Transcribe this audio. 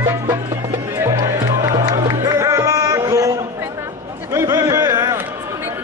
Macron, PPR.